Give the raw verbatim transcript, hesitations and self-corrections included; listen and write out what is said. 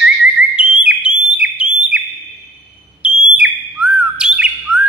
(no speech)